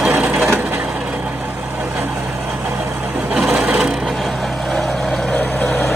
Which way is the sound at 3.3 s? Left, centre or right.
Right.